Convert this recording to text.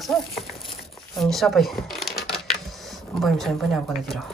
अनि सबै बयम सयम पनि अब कतातिर।